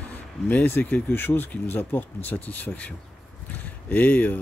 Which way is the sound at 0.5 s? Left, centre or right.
Left.